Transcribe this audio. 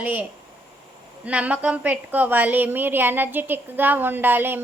నమ్మకం పెట్టుకోవాలి. మీరు ఎనర్జెటిక్గా ఉండాలి.